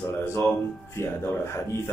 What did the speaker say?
والعظام في الدولة الحديثة.